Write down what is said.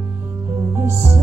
And your